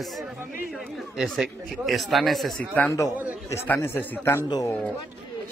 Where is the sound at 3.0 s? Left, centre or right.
Left.